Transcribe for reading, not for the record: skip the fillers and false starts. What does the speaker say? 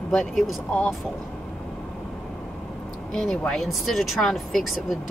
But it was awful. Anyway, instead of trying to fix it with